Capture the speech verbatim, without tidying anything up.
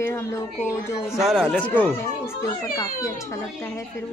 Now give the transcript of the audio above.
फिर हम लोगों को जो Sara, let's go. है इसके ऊपर काफ़ी अच्छा लगता है। फिर।